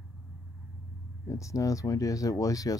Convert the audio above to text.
It's not as windy as it was yesterday.